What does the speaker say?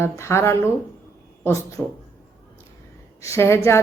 ধারালো অস্ত্র। শেহজাদ।